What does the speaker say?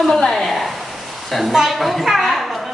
ทำอะไรอ่ะ ฉัน ปล่อยกูค่ะ